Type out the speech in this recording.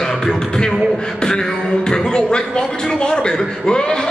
We're gonna walk into the water, baby.